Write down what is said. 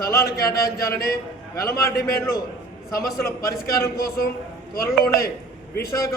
స్థలాలు కేటాయించాలని, వెలమ డిమాండ్లు సమస్యల పరిష్కారం కోసం త్వరలోనే విశాఖ.